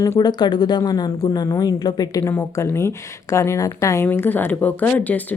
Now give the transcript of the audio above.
కూడా కడుగుదామని అనుకున్నాను ఇంట్లో పెట్టిన మొక్కల్ని, కానీ నాకు టైం ఇంకా సరిపోక జస్ట్.